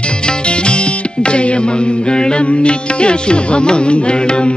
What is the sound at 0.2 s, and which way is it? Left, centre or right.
Music, left.